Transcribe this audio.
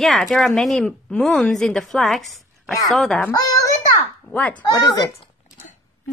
Yeah, there are many moons in the flags. I saw them. 어, 여기 있다. What? What is it?